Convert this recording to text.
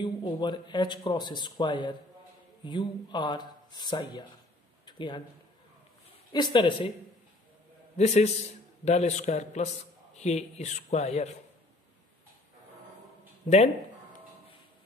Over h cross square u r psi r. यहाँ इस तरह से this is del square plus k square. Then.